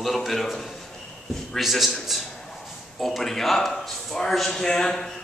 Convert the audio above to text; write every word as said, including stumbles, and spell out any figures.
Little bit of resistance. Opening up as far as you can.